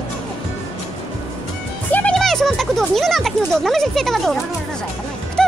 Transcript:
Я понимаю, что вам так удобнее, но нам так неудобно. Мы жильцы этого дома. Кто